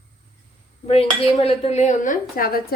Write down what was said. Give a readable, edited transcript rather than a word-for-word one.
ഇപ്പോൾ ഇഞ്ചിയും വെളുത്തുള്ളിയും ഒന്ന് ചതച്ച്.